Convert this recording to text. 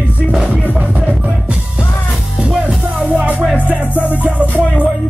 She lucky if I take back. West side where I rest at, Southern California where you.